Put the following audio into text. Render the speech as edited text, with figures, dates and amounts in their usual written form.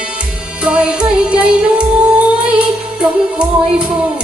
ปล่อยให้ใจน้อยหลงคอยเฝ้า